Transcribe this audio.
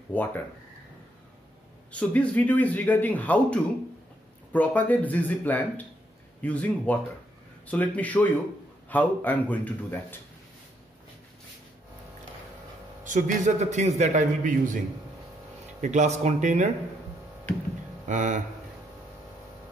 Water. So this video is regarding how to propagate ZZ plant using water. So let me show you how I am going to do that. So these are the things that I will be using. A glass container,